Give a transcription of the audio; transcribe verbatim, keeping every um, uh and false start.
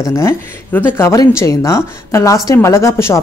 இது வந்து covering chain தான். நான் லாஸ்ட் டைம் மலகாப்பு ஷாப்.